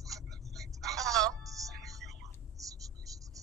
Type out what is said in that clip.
Oh.